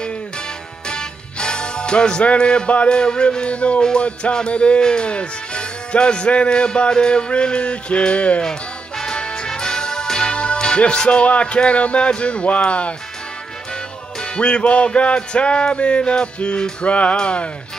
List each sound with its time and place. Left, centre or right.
0.8 s music: left
8.4 s music: left
12.6 s speech: left
14.2 s music: left
14.6 s speech: left
15.0 s music: left
16.8 s speech: left
17.2 s music: left